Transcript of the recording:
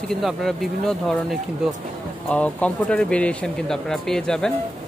কিন্তু আপনারা বিভিন্ন ধরনের কিন্তু কমফোর্টারের ভেরিয়েশন কিন্তু আপনারা পেয়ে যাবেন।